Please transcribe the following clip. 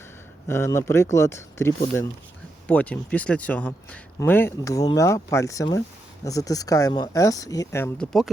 Наприклад, Trip 1. Потім, після цього, ми двома пальцями затискаємо S і M, допоки